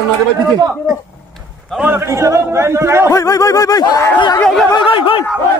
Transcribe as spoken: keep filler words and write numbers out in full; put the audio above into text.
भाई भाई भाई भाई भाई आगे आगे भाई भाई भाई।